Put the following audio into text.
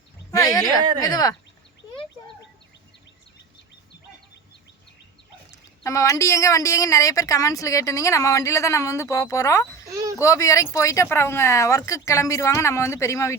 வா, ஏறி வா, மெதுவா. நம்ம வண்டி எங்கே, வண்டி எங்கே நிறைய பேர் கமெண்ட்ஸில் கேட்டிருந்தீங்க. நம்ம வண்டியில் தான் நம்ம வந்து போக போகிறோம். கோபி வரைக்கும் போயிட்டு அப்புறம் அவங்க ஒர்க்குக்கு கிளம்பிடுவாங்க. நம்ம வந்து பெரியம்மா வீட்டுக்கு.